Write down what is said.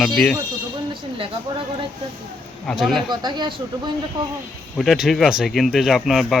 বিয়ে ছোট বোন লেখাপড়া করাইতেছি। আচ্ছা। মনের কথা কি আর ছোট বোনরে কব? ওইটা ঠিক আছে, কিন্তু এই যে আপনার।